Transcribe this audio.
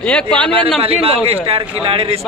एक पानी और नमकीन बहुत है। स्टार खिलाड़ी।